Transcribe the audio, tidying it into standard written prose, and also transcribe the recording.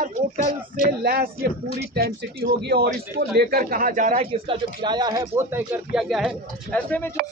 Hotel से lace ये पूरी टेंट सिटी होगी और इसको लेकर कहा जा रहा है कि इसका जो किराया है वो तय कर दिया गया है। ऐसे में जो